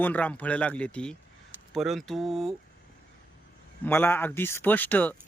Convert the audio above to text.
दोन रामफळं लागली ती, परंतु मला अगदी स्पष्ट.